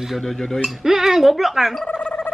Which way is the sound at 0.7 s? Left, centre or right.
Centre.